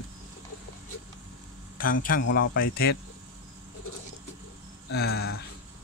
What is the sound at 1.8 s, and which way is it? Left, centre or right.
Speech, left.